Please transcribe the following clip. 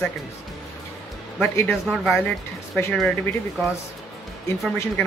Seconds. But it does not violate special relativity because information cannot.